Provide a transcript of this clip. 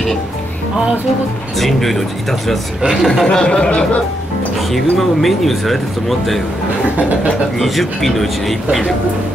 ああ、そういうこと。人類のいたずらですよ。ヒグマもメニューされてると思ったけどね。20品のうちの1品で。